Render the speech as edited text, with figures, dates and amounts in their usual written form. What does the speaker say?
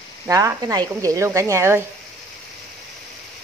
Đó, cái này cũng vậy luôn cả nhà ơi.